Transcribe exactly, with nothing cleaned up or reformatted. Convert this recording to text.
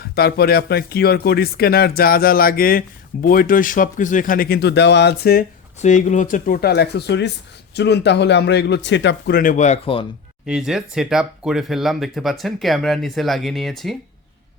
তারপরে আপনার QR code scanner, যা যা লাগে বই টই সব কিছু এখানে কিন্তু দেওয়া আছে। সো এইগুলো হচ্ছে টোটাল অ্যাক্সেসরিজ। চলুন তাহলে আমরা এগুলো সেট আপ করে নেব এখন। এই যে সেট আপ করে ফেললাম, দেখতে পাচ্ছেন ক্যামেরার নিচে লাগিয়ে নিয়েছি।